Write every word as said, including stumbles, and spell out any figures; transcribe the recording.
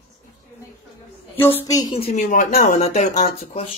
You're speaking to me right now and I don't answer questions.